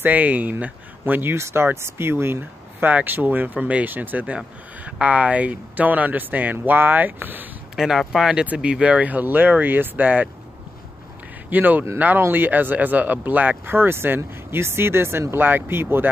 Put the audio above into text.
Insane when you start spewing factual information to them. I don't understand why, and I find it to be very hilarious that, you know, not only as a black person, you see this in black people that